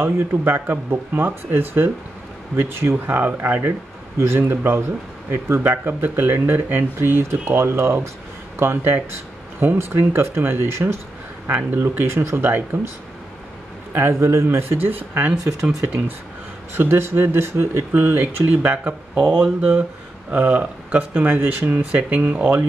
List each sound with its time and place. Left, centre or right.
0.0 s speech: right
13.9 s speech: right
15.6 s speech: right
16.7 s speech: right